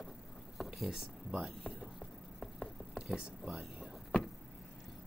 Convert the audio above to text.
Es válido. Es válido.